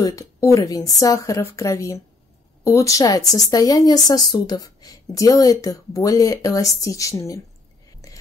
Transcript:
Уровень сахара в крови, улучшает состояние сосудов, делает их более эластичными.